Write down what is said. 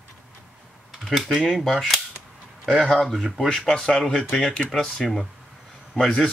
Retém é embaixo. É errado, depois passaram o retém aqui para cima. Mas esse